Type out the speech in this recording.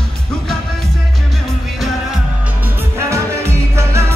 Nunca pensé que me olvidara. Y ahora me viste la.